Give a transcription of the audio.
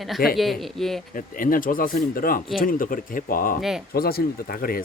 돼, 예, 예, 예. 옛날 조사 스님들은 부처님도 그렇게 했고 네. 조사 스님도 다 그래.